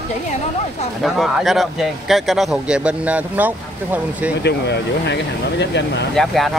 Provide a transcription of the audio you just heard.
Chỉ nghe nó nói sao? Nó ở cái đó thuộc về bên Thốt Nốt chứ không phải Long Xuyên. Nói chung là giữa hai cái hàng đó nó giáp ranh mà. Giáp ranh.